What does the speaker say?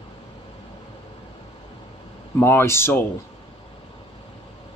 My soul.